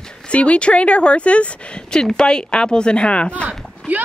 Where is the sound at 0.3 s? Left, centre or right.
Left.